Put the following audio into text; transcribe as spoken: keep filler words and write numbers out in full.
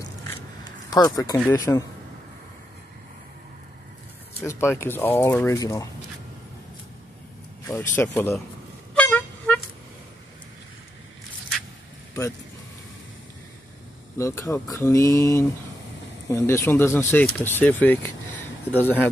Perfect condition. This bike is all original. Well, except for the, but look how clean. And this one doesn't say Pacific. It doesn't have